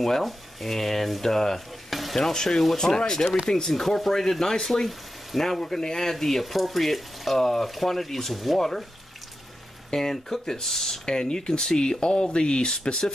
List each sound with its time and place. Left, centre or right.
0.0 s speech: centre
2.1 s speech: centre
9.8 s speech: centre